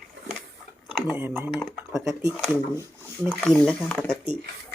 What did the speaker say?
เนี่ยเห็นไหมเนี่ย ปกติกินไม่กินนะคะ ปกติ